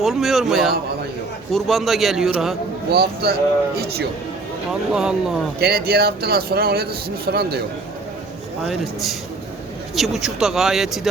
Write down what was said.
Olmuyor mu ya? Abi alan yok. Kurban da geliyor ha. Bu hafta hiç yok. Allah Allah. Gene diğer haftalar soran oluyordu, şimdi soran da yok. Hayret. 2,5 da gayet ideal.